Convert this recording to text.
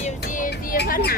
4,500